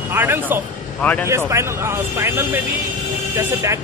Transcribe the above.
Hard and soft. Hard and soft. Spinal, हाँ, spinal में भी जैसे बैक।